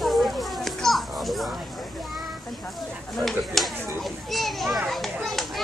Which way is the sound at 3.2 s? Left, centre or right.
Centre.